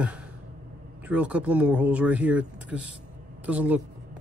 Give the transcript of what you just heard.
Drill a couple of more holes right here because it doesn't look